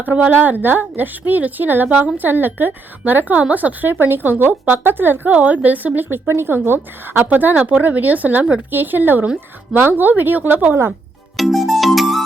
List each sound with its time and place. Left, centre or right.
0.0 s a woman's voice: right
11.3 s music: centre